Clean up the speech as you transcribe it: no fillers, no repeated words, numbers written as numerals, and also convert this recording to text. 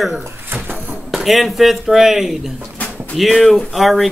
In fifth grade, you are